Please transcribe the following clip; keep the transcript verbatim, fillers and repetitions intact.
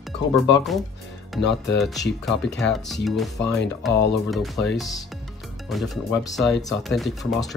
Cobra buckle, not the cheap copycats you will find all over the place on different websites. Authentic from Australia.